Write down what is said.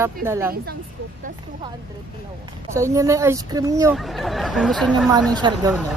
Na lang. Isang scoop, tas 200 dalawa. Sa inyo na yung ice cream nyo. Kung gusto nyo maning Siargao, no?